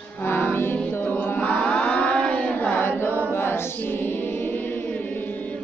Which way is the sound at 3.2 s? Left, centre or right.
Left.